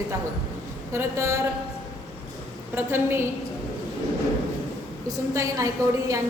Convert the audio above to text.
आहोत. खरं तर प्रथम मी कुसुमताई नायकवडी.